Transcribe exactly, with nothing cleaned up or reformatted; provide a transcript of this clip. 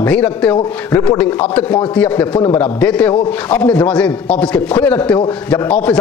नहीं रखते हो, रिपोर्टिंग आप तक पहुंचती है, अपने फोन नंबर आप देते हो, अपने दरवाजे ऑफिस के खुले रखते हो। जब ऑफिस।